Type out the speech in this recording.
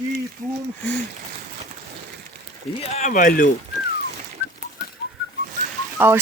Тлумки. Я валю. А ось.